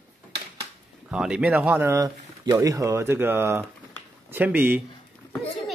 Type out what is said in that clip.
好，里面的话呢，有一盒这个铅笔。